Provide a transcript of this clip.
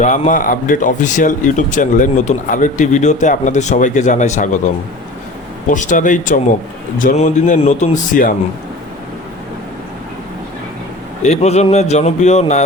Drama update official YouTube চ্যানেলের নতুন আরও একটি ভিডিওতে আপনাদের সবাইকে জানাই স্বাগতম। পোস্টারেই চমক, জন্মদিনের নতুন সিয়াম। এই প্রজন্মের জনপ্রিয় নায়ক।